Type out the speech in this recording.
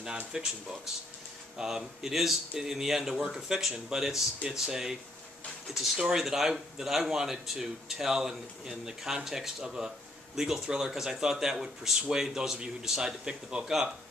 Nonfiction books. It is, in the end, a work of fiction, but it's a story that I wanted to tell in the context of a legal thriller, because I thought that would persuade those of you who decide to pick the book up.